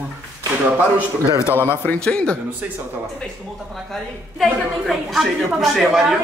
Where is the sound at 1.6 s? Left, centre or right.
Left.